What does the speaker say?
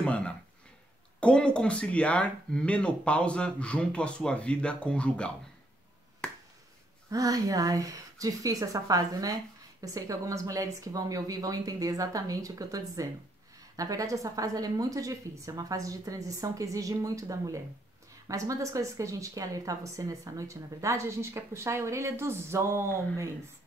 Semana. Como conciliar menopausa junto à sua vida conjugal? Ai, ai, difícil essa fase, né? Eu sei que algumas mulheres que vão me ouvir vão entender exatamente o que eu tô dizendo. Na verdade, essa fase ela é muito difícil, é uma fase de transição que exige muito da mulher. Mas uma das coisas que a gente quer alertar você nessa noite, na verdade, a gente quer puxar a orelha dos homens.